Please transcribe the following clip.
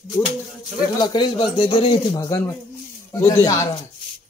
वो लकड़ी बस दे दे रही थी भगन में। वो दे। आ रहा है।